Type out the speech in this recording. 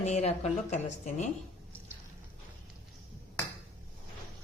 ನೀರು ಹಾಕ್ಕೊಂಡು ಕಲಿಸ್ತೀನಿ.